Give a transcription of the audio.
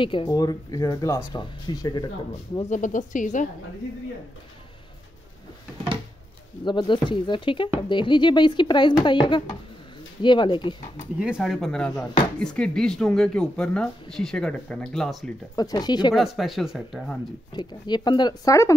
ठीक है। और ग्लास टॉप, शीशे के ढक्कन वाला। वो ज़बरदस्त चीज़ है, ज़बरदस्त चीज़ है। ठीक है, अब देख लीजिए भाई, इसकी प्राइस बताइएगा ये वाले की। ये 15,500 का। इसके डिश डोंगे के ऊपर ना शीशे का ढक्कन है, ग्लास लीड है। अच्छा, शीशे बड़ा स्पेशल सेट है। हाँ जी। ठीक है, ये 15, 15.5।